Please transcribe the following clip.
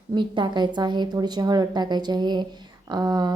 मीठ टाकायचं आहे, थोडीशी हळद टाकायची आहे.